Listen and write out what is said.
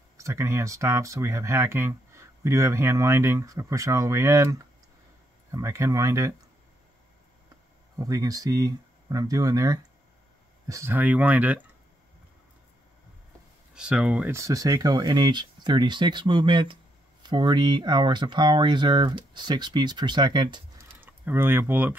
Second hand stops, so we have hacking. We do have hand winding, so I push it all the way in, and I can wind it. Hopefully you can see what I'm doing there. This is how you wind it. So it's the Seiko NH36 movement, 40 hours of power reserve, 6 beats per second. Really a bullet.